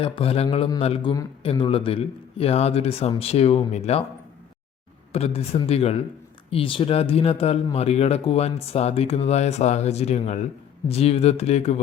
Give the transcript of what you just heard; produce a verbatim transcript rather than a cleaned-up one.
ഫലങ്ങളും നൽകും എന്നുള്ളതിൽ യാതൊരു സംശയവുമില്ല. പ്രതിസന്ധികൾ ഈശ്വരാധീനത്താൽ മറികടക്കുവാൻ സാധിക്കുന്നതായ സാഹചര്യങ്ങൾ ജീവിതത്തിലേക്ക്.